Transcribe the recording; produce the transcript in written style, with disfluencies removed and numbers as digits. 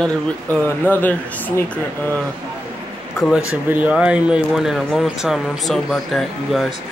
Another sneaker collection video. I ain't made one in a long time. I'm sorry about that, you guys.